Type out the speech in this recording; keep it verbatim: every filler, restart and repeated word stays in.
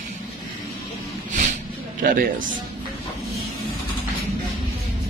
Charis.